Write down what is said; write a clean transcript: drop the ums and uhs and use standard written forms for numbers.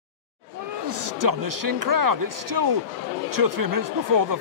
What an astonishing crowd. It's still 2 or 3 minutes before the